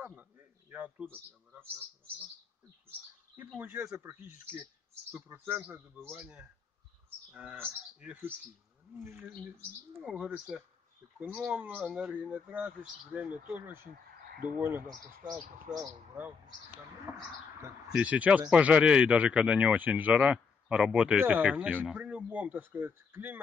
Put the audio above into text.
И я оттуда прямо раз, раз, раз, раз. И все. И получается практически стопроцентное добывание и эффективно. Ну, говорится, экономно, энергии не тратишь, время тоже очень довольно там поставил, поставил, убрал. Там, ну, так. И сейчас по жаре, и даже когда не очень жара, работает эффективно. Значит, при любом, так сказать, климате.